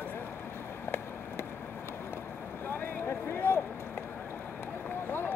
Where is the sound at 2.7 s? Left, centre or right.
Left.